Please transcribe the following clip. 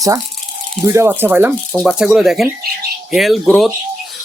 দুইটা বাচ্চা পাইলাম এবং বাচ্চাগুলো দেখেন হেলথ গ্রোথ।